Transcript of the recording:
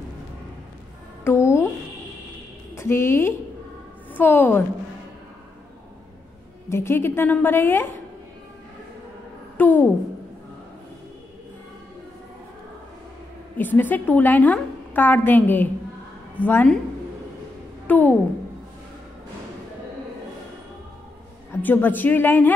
2 3 4। देखिए कितना नंबर है ये, 2। इसमें से 2 लाइन हम काट देंगे, 1 2। अब जो बची हुई लाइन है।